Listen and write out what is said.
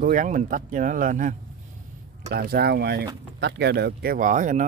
Cố gắng mình tách cho nó lên ha, làm sao mà tách ra được cái vỏ cho nó.